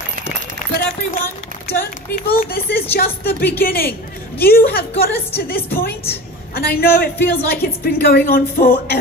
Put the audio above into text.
But everyone, don't be fooled. This is just the beginning. You have got us to this point, and I know it feels like it's been going on forever.